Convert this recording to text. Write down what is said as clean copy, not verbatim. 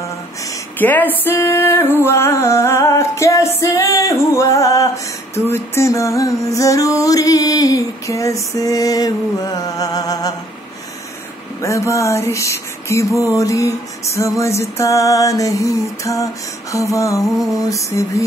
कैसे हुआ, कैसे हुआ, तू इतना जरूरी कैसे हुआ। मैं बारिश की बोली समझता नहीं था, हवाओं से भी।